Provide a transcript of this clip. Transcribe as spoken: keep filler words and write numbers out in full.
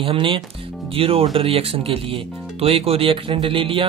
हमने zero order reaction के लिए। तो एक और रिएक्टेंट ले लिया।